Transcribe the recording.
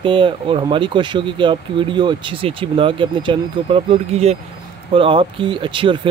हैं और हमारी कोशिश होगी कि आपकी वीडियो अच्छी से अच्छी बना के अपने चैनल के ऊपर अपलोड की जाए और आपकी अच्छी और।